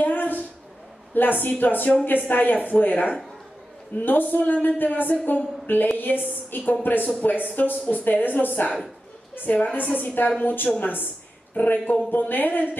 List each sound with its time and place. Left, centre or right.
0.0 s a sound: left
1.1 s a woman's voice: left
9.8 s speech: left